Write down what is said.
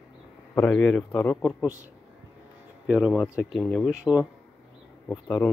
Проверю второй корпус. В первом отсеке не вышло, во втором.